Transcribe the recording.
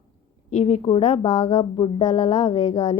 ఇవి కూడా బాగా బుడ్డలలా వేగాలి.